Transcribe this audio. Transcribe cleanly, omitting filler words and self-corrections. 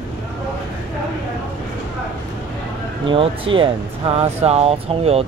牛腱叉烧、葱油。